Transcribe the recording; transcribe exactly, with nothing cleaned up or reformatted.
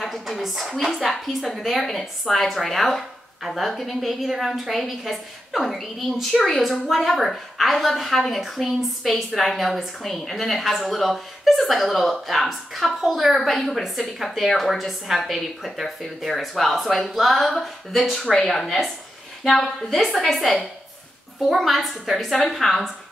Have to do is squeeze that piece under there and it slides right out. I love giving baby their own tray because, you know, when they're eating Cheerios or whatever, I love having a clean space that I know is clean. And then it has a little, this is like a little um, cup holder, but you can put a sippy cup there or just have baby put their food there as well. So I love the tray on this. Now this, like I said, four months to thirty-seven pounds.